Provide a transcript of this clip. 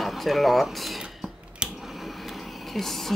Not a lot to see.